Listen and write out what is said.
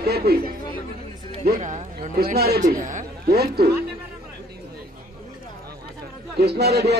KP Krishna Reddy 8th Krishna Reddy.